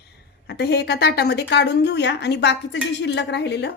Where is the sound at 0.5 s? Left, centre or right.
Left.